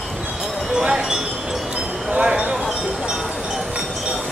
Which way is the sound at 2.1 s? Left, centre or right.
Right.